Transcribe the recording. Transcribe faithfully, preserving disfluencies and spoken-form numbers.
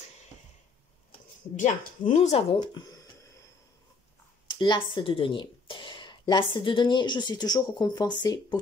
Bien, nous avons l'as de denier. L'as de denier, je suis toujours récompensée pour